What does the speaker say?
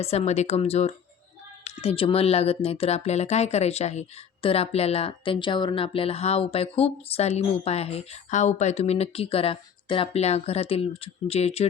अभ्यासामध्ये कमजोर, त्यांचे मन लागत नाही, तर आपल्याला काय करायचे आहे? तर आपल्याला त्यांच्यावरून आपल्याला हा उपाय खूप सालीम उपाय आहे. हा उपाय तुम्ही नक्की करा. तर आपल्या घरातील जे चिड.